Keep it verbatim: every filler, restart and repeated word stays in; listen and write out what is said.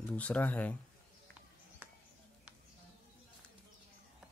दूसरा है।